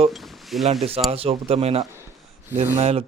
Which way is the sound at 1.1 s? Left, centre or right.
Right.